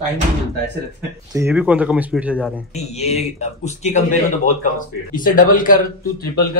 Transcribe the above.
Time नहीं मिलता ऐसे लगता है। तो ये भी कौन सा कम स्पीड से जा रहे हैं? नहीं, ये उसके कंपेयर में तो बहुत कम स्पीड। इससे डबल कर तू ट्रिपल।